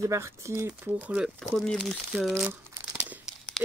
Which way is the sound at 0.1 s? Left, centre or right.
Centre.